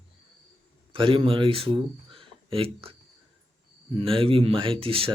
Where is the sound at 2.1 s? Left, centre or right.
Right.